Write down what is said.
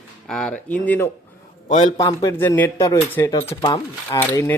আর engine oil পাম্পের যে নেটটা রয়েছে এটা হচ্ছে পাম্প, আর এই নেট।